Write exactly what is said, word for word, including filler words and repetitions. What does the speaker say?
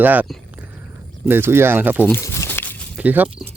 ลาบ ได้สุอย่างนะครับผม โอเคครับ